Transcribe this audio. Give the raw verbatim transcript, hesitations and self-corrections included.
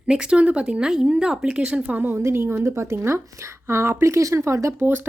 Next வந்து பார்த்திங்கன்னா இந்த அப்ளிகேஷன் ஃபார்மை வந்து நீங்கள் வந்து பார்த்திங்கன்னா application for the post.